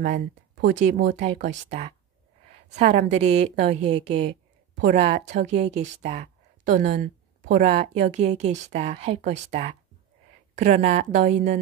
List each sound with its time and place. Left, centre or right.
0.0 s a woman's voice: right